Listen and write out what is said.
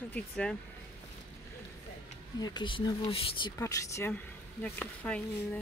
Widzę jakieś nowości. Patrzcie, jaki fajny.